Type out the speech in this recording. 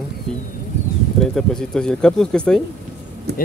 Sí. 30 pesitos. ¿Y el cactus que está ahí?